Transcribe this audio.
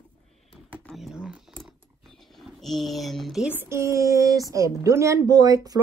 You know. And this is a Dooney & Bourke.